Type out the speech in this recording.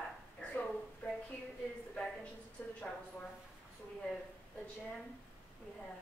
Area? So back here is the back entrance to the travel store. So we have a gym, we have.